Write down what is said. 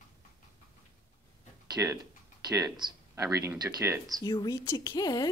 Kid, kids. I reading to kids. You read to kids?